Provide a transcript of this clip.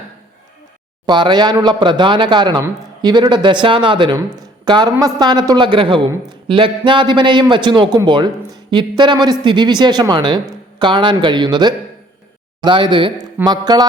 പറയാനുള്ള പ്രധാന കാരണം ഇവരുടെ ദശാനാഥനും കർമ്മസ്ഥാനത്തുള്ള ഗ്രഹവും ലഗ്നാധിപനെയും വച്ചു നോക്കുമ്പോൾ ഇത്തരമൊരു സ്ഥിതിവിശേഷമാണ് കാണാൻ കഴിയുന്നത്. അതായത് മക്കളാൽ